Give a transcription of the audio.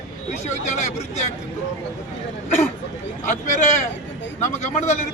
ವಿಶ್ವವಿದ್ಯಾಲಯ ಅಭಿವೃದ್ಧಿ ಆಗ್ತಿತ್ತು. ಅದ್ಮೇಲೆ ನಮ್ಮ ಗಮನದಲ್ಲಿ.